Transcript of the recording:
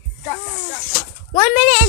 Drop, drop, drop, drop. 1 minute.